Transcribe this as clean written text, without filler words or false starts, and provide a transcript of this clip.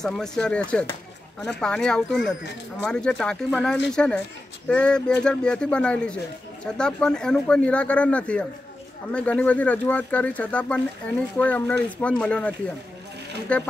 સમસ્યા રહે છે જ અને પાણી આવતું જ નથી. અમારી જે ટાંકી બનાવેલી છે ને તે 2002થી બનાવેલી છે, છતાં પણ એનું કોઈ નિરાકરણ નથી એમ. અમે ઘણી બધી રજૂઆત કરી છતાં પણ એની કોઈ અમને રિસ્પોન્સ મળ્યો નથી એમ. એમ કે.